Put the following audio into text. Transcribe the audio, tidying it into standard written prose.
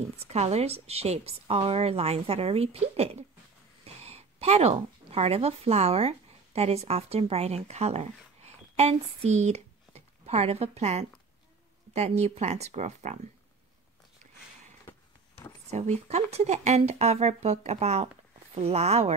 Colors, shapes, or lines that are repeated. Petal, part of a flower that is often bright in color. And seed, part of a plant that new plants grow from. So we've come to the end of our book about flowers.